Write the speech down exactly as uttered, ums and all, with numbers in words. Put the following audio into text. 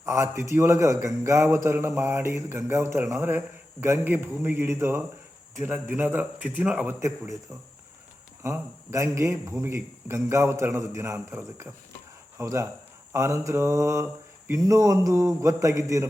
ಆ ತಿಥಿಯೊಳಗೆ ಗಂಗಾವತರಣ ಮಾಡಿ, ಗಂಗಾವತರಣ ಅಂದರೆ ಗಂಗೆ ಭೂಮಿಗೆ ಇಳಿದ ದಿನ ದಿನದ ತಿಥಿನೂ ಅವತ್ತೇ ಕೂಡೈತು. ಹಾಂ, ಗಂಗೆ ಭೂಮಿಗೆ ಗಂಗಾವತರಣದ ದಿನ ಅಂತಾರೆ ಅದಕ್ಕೆ, ಹೌದಾ? ಆನಂತರ ಇನ್ನೂ ಒಂದು ಗೊತ್ತಾಗಿದ್ದೇನಪ್ಪ.